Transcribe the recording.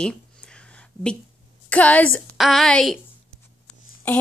Because I